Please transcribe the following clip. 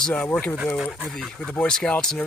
Working with the Boy Scouts and